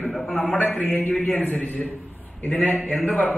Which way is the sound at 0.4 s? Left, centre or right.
Left.